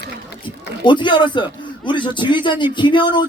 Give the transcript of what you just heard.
어떻게 알았어요? 우리 저 지휘자님 김현호.